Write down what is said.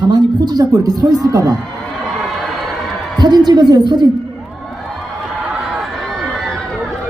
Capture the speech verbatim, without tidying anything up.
가만히 포즈 잡고 이렇게 서 있을까봐. 사진 찍으세요, 사진.